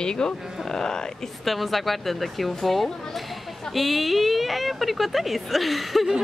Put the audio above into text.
Estamos aguardando aqui o voo. E por enquanto é isso.